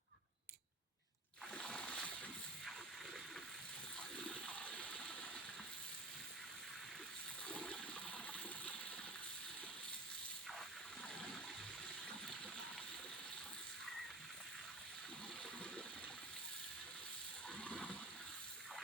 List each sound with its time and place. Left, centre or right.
1.5 s splash: left
4.2 s ratchet: left
7.4 s toilet flush: left
17.6 s water: left